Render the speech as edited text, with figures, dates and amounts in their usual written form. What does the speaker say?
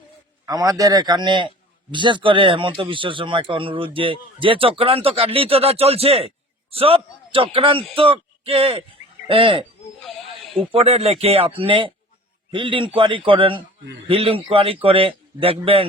আমাদের এখানে বিশেষ করে হিমন্ত বিশ্ব শর্মাকে অনুরোধ যে যে চক্রান্ত কাটলিছড়া চলছে, সব চক্রান্তকে উপরে লেখে আপনি ফিল্ড ইনকোয়ারি করেন, ফিল্ড ইনকোয়ারি করে দেখবেন।